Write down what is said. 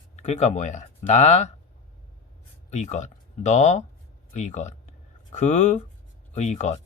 그러니까 뭐야? 나의 것, 너의 것, 그의 것.